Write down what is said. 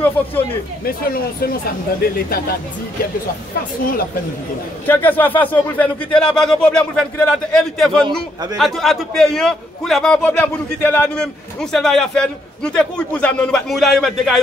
Yo fonksyone. Men selon sa m tande, Leta ta di kèlkeswa fason l ap fè nou kite la. Kèlkeswa fason pou l fè nou kite la, pa gen pwoblèm pou l fè nou kite la. E li te vann nou a tout peyi an. Koulye a pa gen pwoblèm pou nou kite la, nou menm, yon sèl bagay y ap fè nou. Nou te kouri pou zam nan, nou pa t mouri la, yo mèt degaje.